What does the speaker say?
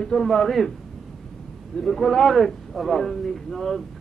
בעיתון מעריב, זה בכל הארץ עבר. לקנות.